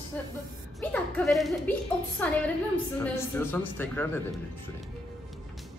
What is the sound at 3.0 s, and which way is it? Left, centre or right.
Speech, centre.